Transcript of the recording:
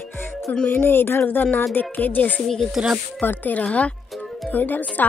तो मैंने इधर उधर ना देख के जेसीबी की तरफ बढ़ते रहा। तो इधर।